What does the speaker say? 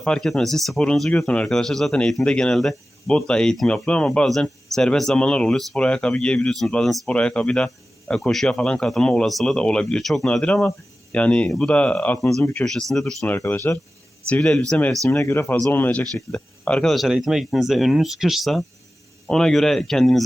Fark etmez. Siz sporunuzu götürün arkadaşlar. Zaten eğitimde genelde botla eğitim yapılıyor ama bazen serbest zamanlar oluyor. Spor ayakkabı giyebiliyorsunuz. Bazen spor ayakkabıyla koşuya falan katılma olasılığı da olabiliyor. Çok nadir ama yani bu da aklınızın bir köşesinde dursun arkadaşlar. Sivil elbise mevsimine göre fazla olmayacak şekilde. Arkadaşlar, eğitime gittiğinizde önünüz kışsa ona göre kendinizi